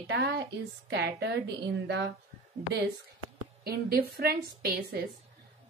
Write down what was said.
Data is scattered in the disk in different spaces.